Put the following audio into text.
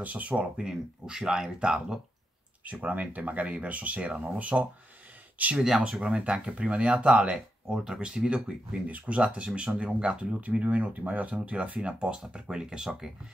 Sassuolo, quindi uscirà in ritardo, sicuramente magari verso sera, non lo so. Ci vediamo sicuramente anche prima di Natale, oltre a questi video qui, quindi scusate se mi sono dilungato gli ultimi 2 minuti, ma li ho tenuti alla fine apposta per quelli che so che